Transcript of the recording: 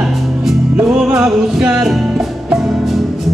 Lo va a buscar.